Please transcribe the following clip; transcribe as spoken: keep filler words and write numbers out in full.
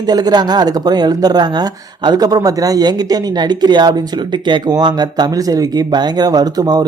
தெழுக்கிறாங்க. அதுக்கப்புறம் எழுந்துடுறாங்க. அதுக்கப்புறம் பார்த்தீங்கன்னா என்கிட்டயே நீ நடிக்கிறியா அப்படின்னு சொல்லிட்டு கேட்கவும் அங்கே தமிழ் செல்விக்கு பயங்கர வருத்தமாகவும்.